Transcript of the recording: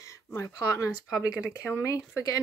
My partner's probably going to kill me for getting